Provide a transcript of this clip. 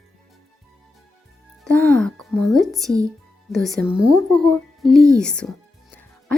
Так, молодці, до зимового лісу. А